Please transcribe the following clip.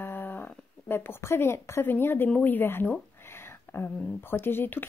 pour prévenir des maux hivernaux, protéger toutes